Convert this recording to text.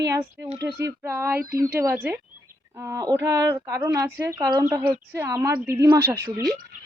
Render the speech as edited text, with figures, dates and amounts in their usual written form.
আমি আজকে উঠেছি প্রায় 3টে বাজে। ওঠার কারণ আছে, কারণটা হচ্ছে আমার দিদিমা শাশুড়ি।